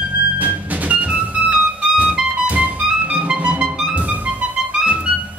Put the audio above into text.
(no speech)